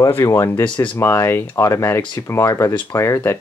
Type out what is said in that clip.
Hello everyone, this is my automatic Super Mario Bros. Player that